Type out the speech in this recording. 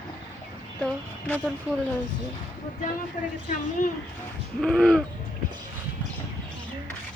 তো নতুন ফুল হয়েছে। জামা পরে গেছে আম্মু।